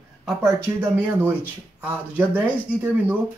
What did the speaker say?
a partir da meia-noite do dia 10 e terminou.